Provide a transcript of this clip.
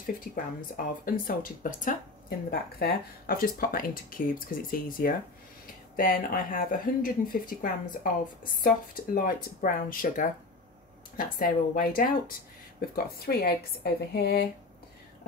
50 grams of unsalted butter in the back there. I've just popped that into cubes because it's easier. Then I have 150 grams of soft light brown sugar. That's there all weighed out. We've got 3 eggs over here.